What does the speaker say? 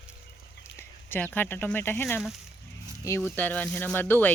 જ્યાં ખાટા ટમેટા હે ને આમાં એ ઉતારવાના છે ને અમારે દોવાઈ.